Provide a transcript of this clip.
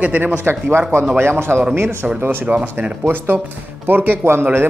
Que tenemos que activar cuando vayamos a dormir, sobre todo si lo vamos a tener puesto, porque cuando le demos